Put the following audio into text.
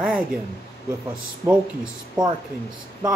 Dragon with a smoky, sparkling